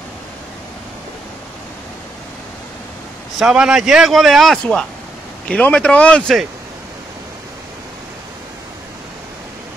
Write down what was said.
Sabana Yegua de Azua, kilómetro 11.